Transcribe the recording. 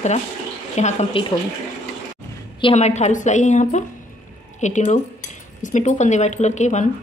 तरह यहाँ कंप्लीट होगी। ये हमारी 18 सिलाई है यहाँ पर 18 रो। इसमें 2 फंदे वाइट कलर के, 1।